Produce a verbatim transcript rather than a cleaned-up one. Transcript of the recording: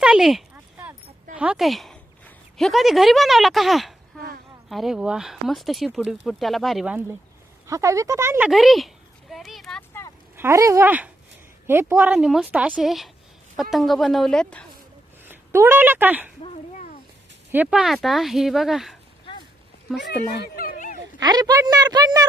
चाले हा काय हे कधी घरी बनवला का हा? अरे वा, मस्त शिपूट बिपूट त्याला भारी बांधले. हा काय विकत आणला घरी? अरे वा, हे पोरांनी मस्त असे पतंग बनवलेत. तू उडवला का? हे पहा आता, हे बघा मस्त लहान. अरे पडणार पडणार.